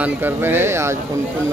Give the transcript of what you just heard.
कर रहे हैं। आज पुनपुन।